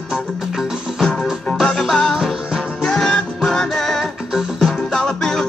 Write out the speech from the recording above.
Talk about gas money, dollar bills.